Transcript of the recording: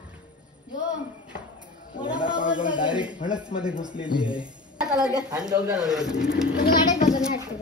Vada pav direct फणस मध्ये घुसलेली आहे. आणि दोघं.